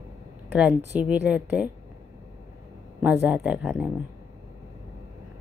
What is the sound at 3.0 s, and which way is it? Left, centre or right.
Speech, centre.